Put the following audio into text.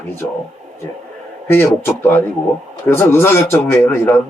아니죠. 예. 회의의 목적도 아니고. 그래서 의사결정 회의는 이런